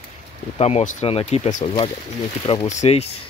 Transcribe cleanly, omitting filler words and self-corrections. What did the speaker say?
Vou estar mostrando aqui, pessoal, devagarzinho aqui para vocês.